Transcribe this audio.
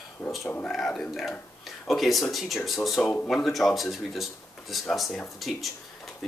What else do I want to add in there? Okay, so teachers. So one of the jobs is we just discussed, they have to teach.